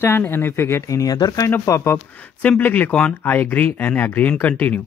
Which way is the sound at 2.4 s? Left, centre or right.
Left.